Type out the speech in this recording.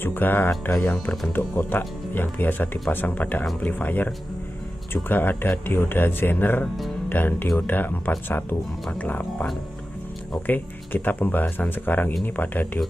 Juga ada yang berbentuk kotak yang biasa dipasang pada amplifier. Juga ada dioda Zener dan dioda 4148. Oke, kita pembahasan sekarang ini pada dioda.